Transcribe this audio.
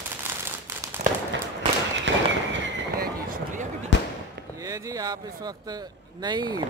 ये जी आप इस वक्त नहीं।